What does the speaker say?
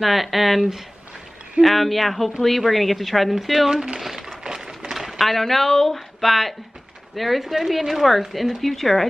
And yeah, hopefully we're gonna get to try them soon. I don't know, but there is gonna be a new horse in the future. I